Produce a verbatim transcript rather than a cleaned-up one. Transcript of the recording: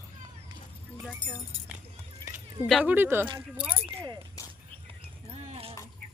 ডাকুড়ি তো।